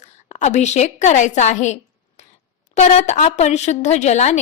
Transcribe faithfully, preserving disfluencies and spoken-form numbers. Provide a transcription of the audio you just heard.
अभिषेक करायचा आहे. परत आपण शुद्ध जलाने.